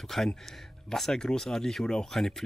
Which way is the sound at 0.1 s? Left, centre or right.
Centre.